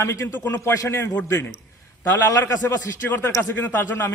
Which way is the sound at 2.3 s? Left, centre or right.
Left.